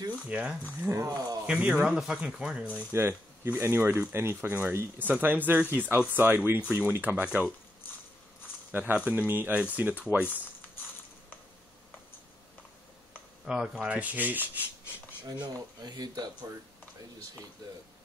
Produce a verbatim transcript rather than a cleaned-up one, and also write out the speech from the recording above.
Too? Yeah? He can be around the fucking corner, like. Yeah, he can be anywhere, dude. Any fucking where. He, sometimes there, he's outside waiting for you when you come back out. That happened to me. I've seen it twice. Oh god, I hate. I know, I hate that part. I just hate that.